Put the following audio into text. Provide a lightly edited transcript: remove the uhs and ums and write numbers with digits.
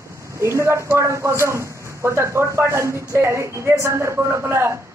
ఇల్లు కట్టుకోవడం కోసం కొంత తోడ్పాటు అందించే ఇదే సందర్భం లోపల.